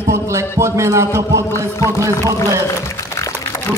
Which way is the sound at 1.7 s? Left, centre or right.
Left.